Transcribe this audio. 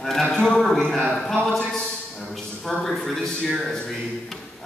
In October, we have politics, which is appropriate for this year as we